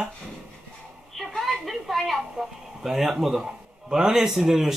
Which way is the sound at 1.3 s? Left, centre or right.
Centre.